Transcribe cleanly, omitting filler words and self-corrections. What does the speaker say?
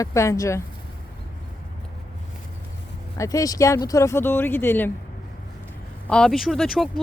Bence. Ateş, gel bu tarafa doğru gidelim. Abi şurada çok.